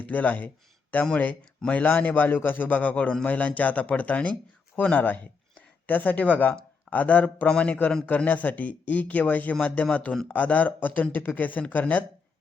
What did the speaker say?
घेतलेला आहे. त्यामुळे महिला आणि बालविकास विभागाकडून महिलांची आता पडताळणी होणार आहे. त्यासाठी बघा, आधार प्रमाणीकरण करण्यासाठी eKYC माध्यमातून आधार ऑथेंटिफिकेशन करण्यात.